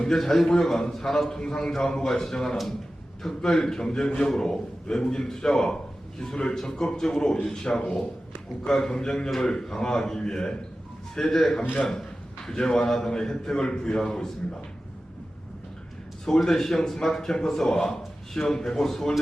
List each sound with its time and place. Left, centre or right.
0.2 s a man's voice: centre
16.2 s a man's voice: centre